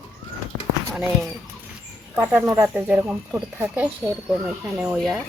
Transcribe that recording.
মানে পাটানোড়াতে যেরকম ফুট থাকে সেরকম এখানে ওইয়া।